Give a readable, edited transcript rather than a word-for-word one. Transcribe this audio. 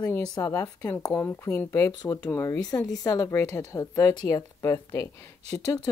The new South African Gqom queen Babes Wodumo recently celebrated her 30th birthday. She took to